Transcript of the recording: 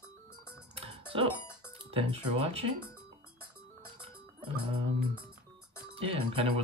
So, thanks for watching. Yeah, I'm kind of